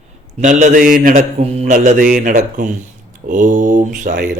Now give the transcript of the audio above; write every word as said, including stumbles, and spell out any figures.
நல்லதே நடக்கும், நல்லதே நடக்கும். ஓம் சாய்ராம்.